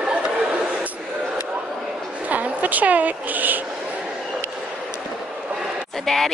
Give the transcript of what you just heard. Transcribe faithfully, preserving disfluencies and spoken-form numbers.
Time for church. So Daddy.